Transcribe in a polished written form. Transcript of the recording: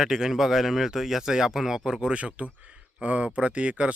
या ठिकाणी बघायला मिळतं. याचाही आपण वापर करू शकतो. प्रति एकर.